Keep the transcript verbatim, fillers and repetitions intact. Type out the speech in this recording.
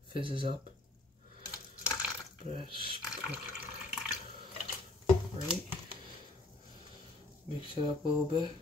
Fizzes up. Right. Mix it up a little bit.